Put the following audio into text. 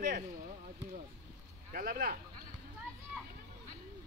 Kalla bilan.